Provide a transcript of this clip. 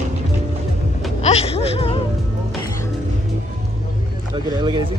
Look at it, look at it.